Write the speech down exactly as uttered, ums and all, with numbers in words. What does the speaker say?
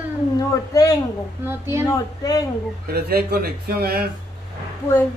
No tengo. No tiene. No tengo. Pero si hay conexión allá. Pues.